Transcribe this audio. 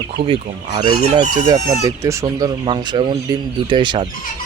খুবই কম। আর এগুলো হচ্ছে যে আপনার দেখতে সুন্দর, মাংস এবং ডিম দুটাই স্বাদ।